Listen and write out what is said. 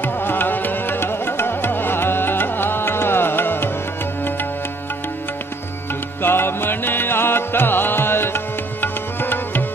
तुका म्हणे आता.